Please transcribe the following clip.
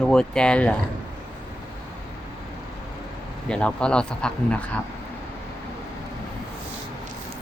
โวเทล เดี๋ยวเราก็รอสักพักนึงนะครับ